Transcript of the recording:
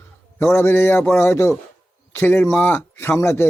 ঝগড়া বেড়ে যাওয়ার পর হয়তো ছেলের মা সামলাতে।